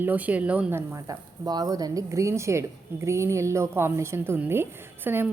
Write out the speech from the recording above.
Yellow షేడ్లో ఉందన్నమాట, బాగోదండి. Green shade, green yellow కాంబినేషన్తో ఉంది. సో నేను